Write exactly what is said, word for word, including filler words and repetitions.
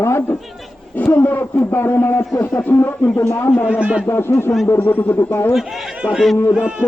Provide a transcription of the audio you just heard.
সুন্দর একটি বারে মারার চেষ্টা ছিল, কিন্তু না, নয় নম্বর দশই সুন্দর গুটি গুটি পায়ে কাটিয়ে নিয়ে যাচ্ছে।